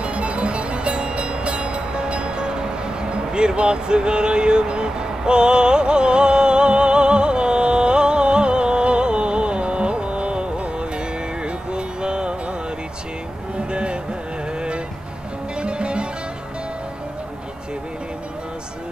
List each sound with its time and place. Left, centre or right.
0.0 s music: right
13.6 s music: right
15.6 s music: right